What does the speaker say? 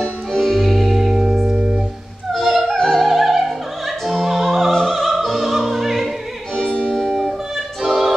Things. And bring glad tidings, glad.